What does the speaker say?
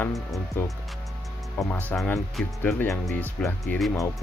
Untuk pemasangan girder yang di sebelah kiri maupun